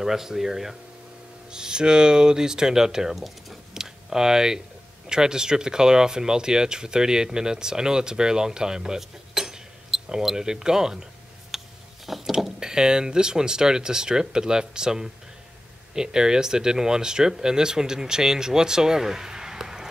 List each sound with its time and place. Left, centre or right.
0.0 s speech: centre
1.5 s speech: centre
3.7 s a sound: centre
5.0 s speech: centre
11.5 s a sound: centre
12.3 s speech: centre